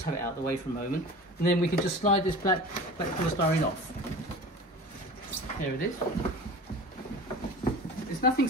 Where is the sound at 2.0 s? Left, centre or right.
Left.